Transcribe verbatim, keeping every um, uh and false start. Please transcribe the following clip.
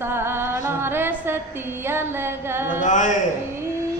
साला रे सतिया लगा लगाए।